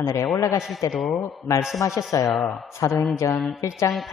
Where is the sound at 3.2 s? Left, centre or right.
Left.